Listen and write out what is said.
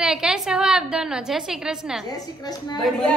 कैसे हो आप दोनों? जय श्री कृष्ण। जय श्री कृष्ण।